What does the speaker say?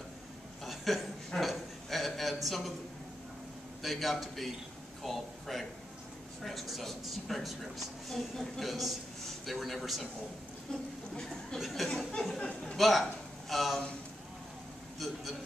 And some of they got to be called Craig and the Sevens, Craig scripts, because they were never simple. But the